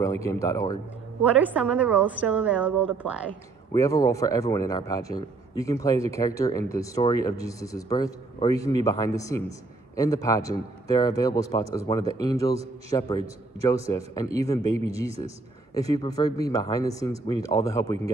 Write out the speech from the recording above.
Burlingame.org. What are some of the roles still available to play? We have a role for everyone in our pageant. You can play as a character in the story of Jesus' birth, or you can be behind the scenes. In the pageant, there are available spots as one of the angels, shepherds, Joseph, and even baby Jesus. If you prefer being behind the scenes, we need all the help we can get.